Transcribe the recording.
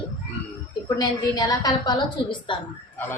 ఇప్పుడు నేను దీన్ని ఎలా కలపాలో చూపిస్తాను.